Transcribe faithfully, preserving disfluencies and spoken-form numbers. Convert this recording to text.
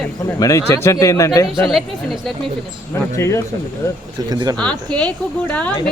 Madam, ఈ చర్చ అంటే ఏంటంటే Let me finish, let me finish. ఆ కేక్ కూడా.